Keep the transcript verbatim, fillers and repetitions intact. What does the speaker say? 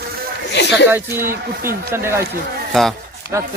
सकाळची कुट्टी, संध्याकाळची. हा. रात्री.